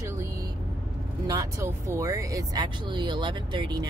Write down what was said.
Actually not till 4. It's actually 11:30